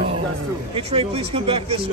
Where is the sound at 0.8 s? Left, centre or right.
Centre.